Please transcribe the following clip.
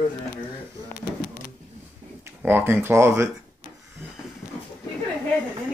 Walk-in closet. You could have hid in any.